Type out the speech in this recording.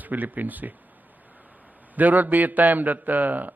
Philippine Sea. There will be a time that